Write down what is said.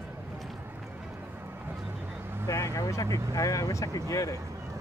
Dang, I wish I could get it.